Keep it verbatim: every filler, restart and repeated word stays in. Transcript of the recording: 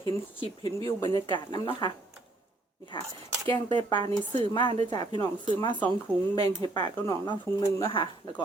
เห็นคลิปเห็นวิวบรรยากาศนำเนาะค่ะ นี่ค่ะ แกงไตปลานี่ซื้อมาด้วยจ้ะพี่น้องซื้อมาสองถุงแบ่งให้ป้ากับน้องเนาะถุงหนึ่งเนาะค่ะแล้วก็